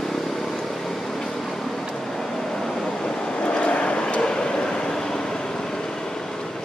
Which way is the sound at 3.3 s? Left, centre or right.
Left.